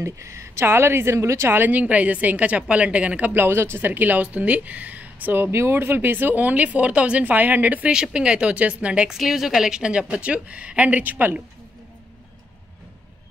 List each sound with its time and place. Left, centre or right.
0.0 s a woman's voice: right
1.5 s speech: right
3.3 s speech: right
5.4 s speech: right
7.9 s a woman's voice: centre
9.1 s speech: centre; by 11.4 s right